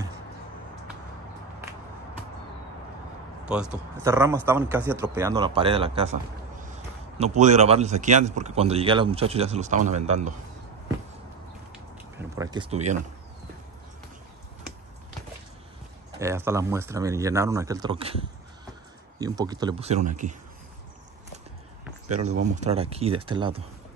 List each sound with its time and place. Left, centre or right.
4.0 s speech: centre
7.3 s speech: centre
11.7 s a sound: centre
16.2 s speech: centre
22.1 s speech: right